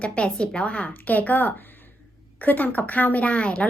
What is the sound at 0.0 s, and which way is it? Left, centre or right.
Speech, left.